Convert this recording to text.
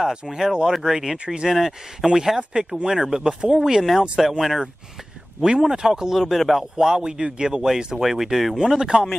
And we had a lot of great entries in it, and we have picked a winner. But before we announce that winner, we want to talk a little bit about why we do giveaways the way we do. One of the comments